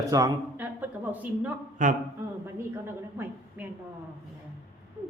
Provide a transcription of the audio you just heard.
2 เพิ่นก็เว้าซิมเนาะ ครับ เออ บัดนี้ก็เลย ห้วย แม่นบ่